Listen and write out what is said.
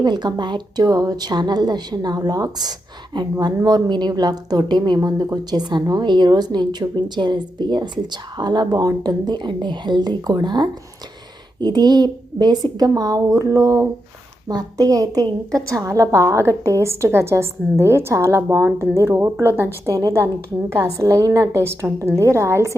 Welcome back to our channel Darshana vlogs and one more mini vlog తోటి మేము ముందుకు వచ్చేసాను. ఈరోజు నేను చూపించే రెసిపీ అసలు చాలా బాగుంటుంది అండ్ హెల్దీ కూడా. ఇది బేసిక్గా మా ఊర్లో మా అత్తయ్య అయితే ఇంకా చాలా బాగా టేస్ట్గా చేస్తుంది, చాలా బాగుంటుంది. రోట్లో దంచితేనే దానికి ఇంకా అసలైన టేస్ట్ ఉంటుంది. రాయలసీమ.